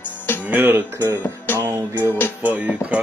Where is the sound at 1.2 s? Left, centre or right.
Left.